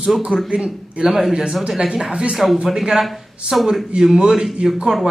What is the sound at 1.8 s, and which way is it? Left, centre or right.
Speech, right.